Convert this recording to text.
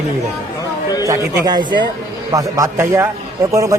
নিয়ে গেছে। চাকরি থেকে আইসে ভাত খাইয়া এ কোনো।